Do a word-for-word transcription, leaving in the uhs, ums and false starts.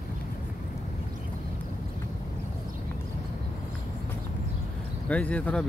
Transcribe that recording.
Guys ये थोड़ा।